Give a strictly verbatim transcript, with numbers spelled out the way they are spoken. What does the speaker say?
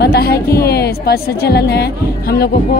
पता है कि पथ संचलन है, हम लोगों को।